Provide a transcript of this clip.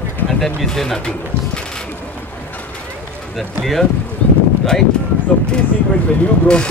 And then we say nothing grows. Is that clear? Right? So please see to it when you grow.